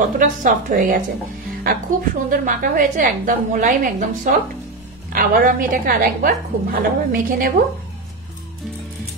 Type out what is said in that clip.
কতটা সফট হয়ে গেছে আর খুব সুন্দর মাখা হয়েছে, একদম মোলায়েম, একদম সফট। আবারও আমি এটাকে আর একবার খুব ভালোভাবে মেখে নেব।